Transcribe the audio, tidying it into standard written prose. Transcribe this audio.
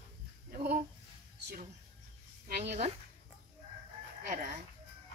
អូជ្រុះងាញ់កូនអែរហើយ។